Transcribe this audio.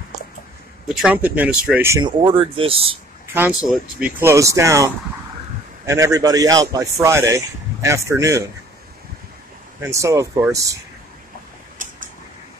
The Trump administration ordered this consulate to be closed down and everybody out by Friday afternoon. And so, of course,